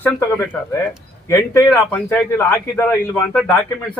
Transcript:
ತಗೋಬೇಕಾದ್ರೆ ಎಂಟೈರ್ ಆ ಪಂಚಾಯತಿಲಿ ಹಾಕಿದಾರ ಇಲ್ವಾ ಅಂತ ಡಾಕ್ಯುಮೆಂಟ್ಸ್.